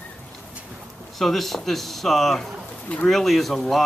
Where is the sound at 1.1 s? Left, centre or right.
Centre.